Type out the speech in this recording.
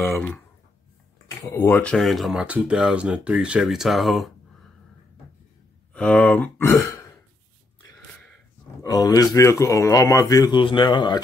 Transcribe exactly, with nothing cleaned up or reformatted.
Um, oil change on my two thousand three Chevy Tahoe. Um, on this vehicle, on all my vehicles now, I